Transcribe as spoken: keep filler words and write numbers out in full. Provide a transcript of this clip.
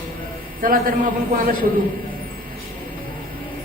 चला तर मग आपण कोणाला शोधू.